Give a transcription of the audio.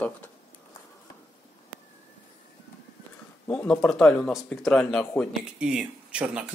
Так. Ну, на портале у нас спектральный охотник и чернокнижник.